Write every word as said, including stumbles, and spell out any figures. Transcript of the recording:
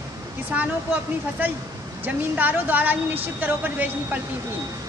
किसानों को अपनी फसल जमींदारों द्वारा ही निश्चित दरों पर बेचनी पड़ती थी।